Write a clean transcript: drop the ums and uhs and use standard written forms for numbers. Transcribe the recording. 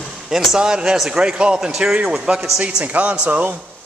Inside, it has a gray cloth interior with bucket seats and console.